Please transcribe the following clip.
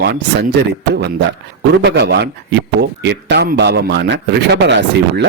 சஞ்சரித்து வந்தார். குரு பகவான் இப்போ 8ஆம் பாவமான ரிஷபராசி உள்ள